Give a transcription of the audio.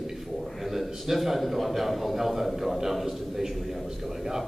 Before. And the SNF hadn't gone down, home health hadn't gone down, just inpatient rehab was going up.